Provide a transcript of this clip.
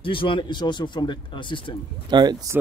This one is also from the system. All right, so.